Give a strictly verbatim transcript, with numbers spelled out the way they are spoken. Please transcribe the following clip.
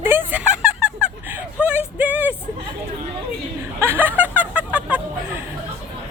This? Who is this?